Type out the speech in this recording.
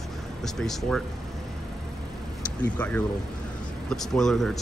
the space for it. And you've got your little lip spoiler there.